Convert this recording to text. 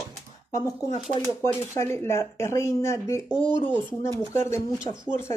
Vamos con Acuario. Acuario sale la reina de oros, una mujer de mucha fuerza.